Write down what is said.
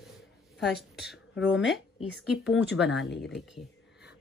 First row में इसकी पूंछ बना ली है, देखिए।